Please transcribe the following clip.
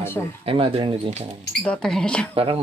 Siya. Ay, mother na din siya ngayon. Daughter na siya. Parang